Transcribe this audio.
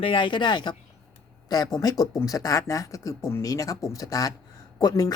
ใดๆก็ได้ครับ แต่ผมให้กดปุ่ม Start นะ ก็คือปุ่มนี้นะครับ ปุ่ม Start กดหนึ่ง